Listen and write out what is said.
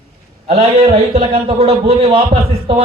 అలాగే రైతులకంతా కూడా భూమి వాపస్ ఇస్తాం.